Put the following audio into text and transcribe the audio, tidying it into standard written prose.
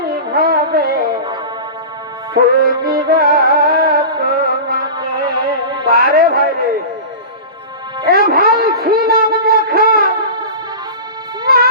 ভাবে পুজিব তোমাকে। বারে ভাই রে। এ ভাই ছিলাম দেখা।